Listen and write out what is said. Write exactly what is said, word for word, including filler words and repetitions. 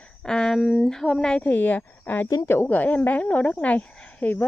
À, hôm nay thì à, chính chủ gửi em bán lô đất này thì với.